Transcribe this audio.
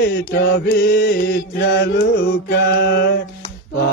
पेटभित्र लुकाए।